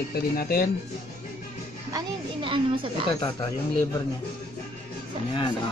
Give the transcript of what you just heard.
Baliktarin natin. Ano yung inaano mo sa taas? Ito, yung lever niya. Ayan.